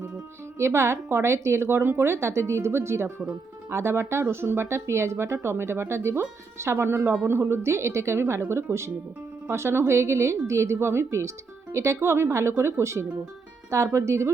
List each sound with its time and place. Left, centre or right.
0.6 s speech: right